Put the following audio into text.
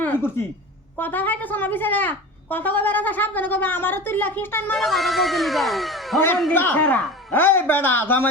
কি করছি? কথা খাইতেছ না বিচারা, কথা কইবার আছে সাবধানে কইবা, আমারে তুইলা খ্রিস্টান মারা কথা কই গেলি গা। এই বেড়া জামাই।